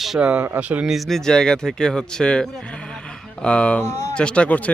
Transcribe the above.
আসলে নিজ নিজ জায়গা থেকে হচ্ছে চেষ্টা করছে।